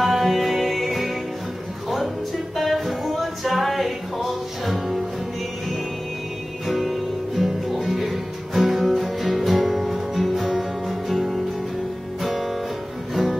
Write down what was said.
คนที่เป็นหัวใจของฉันคนนี้ โอเค